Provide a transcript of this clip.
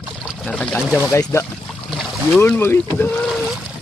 Natagaan siya mga isda. Yun mga isda.